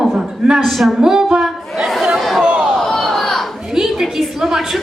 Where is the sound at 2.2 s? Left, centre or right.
Centre.